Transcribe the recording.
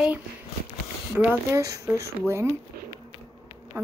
Brother's first win.